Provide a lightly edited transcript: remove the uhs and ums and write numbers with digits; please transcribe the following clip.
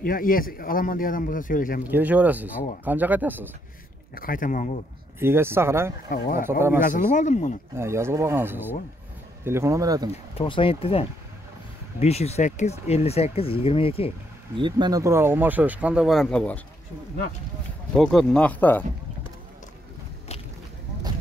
Ya egasi olaman degan odam bo'lsa so'ylashamiz. Kelishaverasiz. Ava. Qancha qaytasiz? Qaytaman-ku. Egasi saqra. Ava. Yozilib oldim buni. Ha, yozilib olgansiz. Ava. Telefon nomeri ayting. 97dan 508 58 22. Yetmani turar almashish qanday variantlar bor? Naqd. To'qi naqda.